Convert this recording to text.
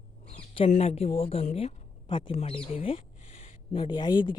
ಚೆನ್ನಾಗಿ ಹೋಗಂಗೆ ಪಾತಿ ಮಾಡಿದ್ದೀವಿ ನೋಡಿ. 5.